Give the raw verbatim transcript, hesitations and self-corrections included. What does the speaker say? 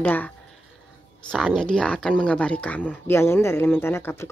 Saatnya dia akan mengabari kamu. Dia ini dari elemen tanah Capricorn.